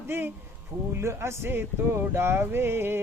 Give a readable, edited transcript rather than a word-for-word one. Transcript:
फूल असे तोडावे.